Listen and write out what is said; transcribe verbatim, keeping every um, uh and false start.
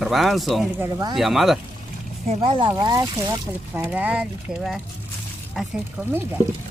Garbanzo. El garbanzo. Tía Amada. Se va a lavar, se va a preparar y se va a hacer comida.